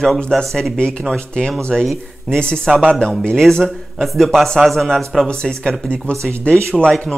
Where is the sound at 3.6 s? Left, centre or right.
Centre.